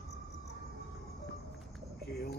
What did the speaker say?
Que